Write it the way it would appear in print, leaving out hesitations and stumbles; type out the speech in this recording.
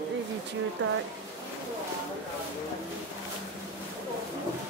レジ渋滞。